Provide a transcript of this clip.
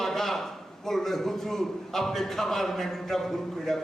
আঘাত। বলবে হুজুর আপনি খাবার মেনুটা ভুল করে।